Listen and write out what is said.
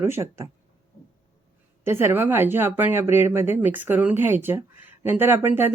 शकता. ते सर्व भाज्या आपण या ब्रेडमध्ये मिक्स करून घ्यायच्या. नंतर आपण त्यात